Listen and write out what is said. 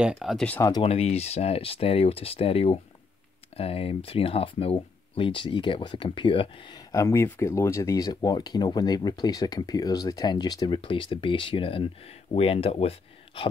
Yeah, I just had one of these stereo to stereo 3.5mm leads that you get with a computer, and we've got loads of these at work. You know, when they replace the computers, they tend just to replace the base unit, and we end up with